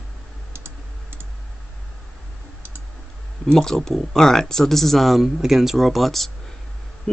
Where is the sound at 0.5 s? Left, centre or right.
Right.